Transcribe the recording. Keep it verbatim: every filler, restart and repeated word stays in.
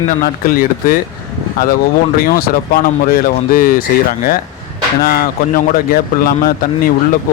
நீண்ட நாட்கள் எடுத்து அதை ஒவ்வொன்றையும் சிறப்பான முறையில் வந்து செய்கிறாங்க. ஏன்னா கொஞ்சம் கூட கேப் இல்லாமல் தண்ணி உள்ளே.